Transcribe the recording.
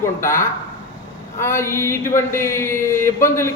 ఇటువంటి ఇబ్బందులు.